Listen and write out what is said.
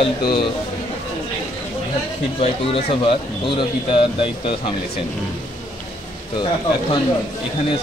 তো ক্ষীরপাই পৌরসভার পৌরপিতার দায়িত্ব সামলেছেন। তো এখন এখানে।